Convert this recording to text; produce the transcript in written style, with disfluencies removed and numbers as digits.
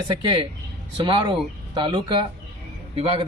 ಸುಮಾರು ತಾಲೂಕಾ ವಿಭಾಗದ.